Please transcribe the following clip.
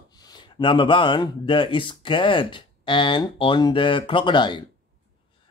Number 1, the skirt and on the crocodile.